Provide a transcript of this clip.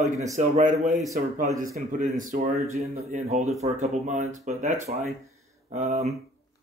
Going to sell right away, so we're probably just going to put it in storage and hold it for a couple months, but that's fine.